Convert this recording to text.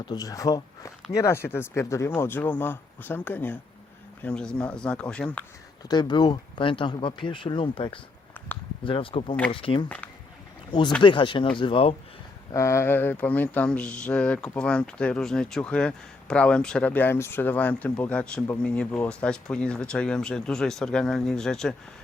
To drzewo. Nieraz się ten spierdoliłem. O, drzewo ma ósemkę? Nie. Wiem, że ma znak 8. Tutaj był, pamiętam, chyba pierwszy lumpeks w Drawsko-Pomorskim. Uzbycha się nazywał. Pamiętam, że kupowałem tutaj różne ciuchy, prałem, przerabiałem i sprzedawałem tym bogatszym, bo mi nie było stać. Później zwyczaiłem, że dużo jest oryginalnych rzeczy.